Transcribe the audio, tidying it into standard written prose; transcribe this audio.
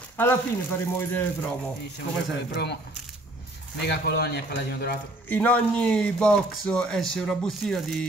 Alla fine faremo vedere le promo, come sempre. Promo. Mega Colonia e Paladino Dorato. In ogni box esce una bustina di